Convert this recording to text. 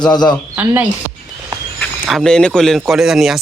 যাও যাও। আর নাই। আপনি এনে কইলেন করে জানি।